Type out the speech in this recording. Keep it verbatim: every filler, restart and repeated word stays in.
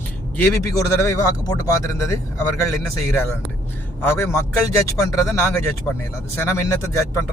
ஜேவிபிக்கு ஒரு தடவை வாக்கு போட்டு பார்த்துருந்தது, அவர்கள் என்ன செய்கிறார்கள். ஆகவே மக்கள் ஜட்ஜ் பண்ணுறதை நாங்கள் ஜட்ஜ் பண்ணல. அது சனம் என்னத்தை ஜட்ஜ் பண்ணுற.